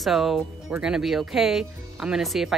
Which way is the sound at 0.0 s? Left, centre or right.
Centre.